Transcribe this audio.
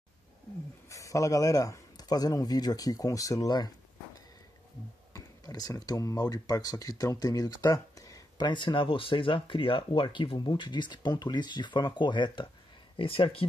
Fala galera, tô fazendo um vídeo aqui com o celular, parecendo que tem um mal de Parkinson aqui tão temido que tá, para ensinar vocês a criar o arquivo multidisk.list de forma correta. Esse arquivo